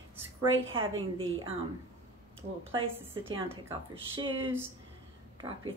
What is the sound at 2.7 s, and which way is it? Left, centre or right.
A woman's voice, centre.